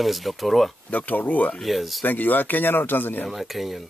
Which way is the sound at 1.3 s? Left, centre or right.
Left.